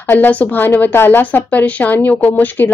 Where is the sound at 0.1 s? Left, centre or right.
Left.